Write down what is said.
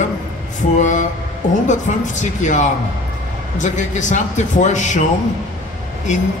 Vor 150 Jahren unsere gesamte Forschung in